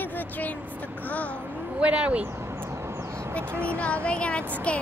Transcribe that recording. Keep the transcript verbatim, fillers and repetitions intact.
The trains to come. Where are we? Between Norway and.